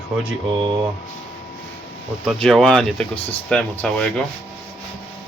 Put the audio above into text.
Chodzi o to działanie tego systemu całego.